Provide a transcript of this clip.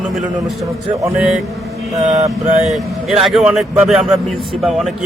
মিলন অনুষ্ঠান হচ্ছে। অনেক প্রায় এর আগেও অনেকভাবে আমরা মিলছি বা অনেক।